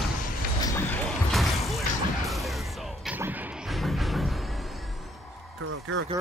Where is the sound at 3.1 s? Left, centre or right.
Centre.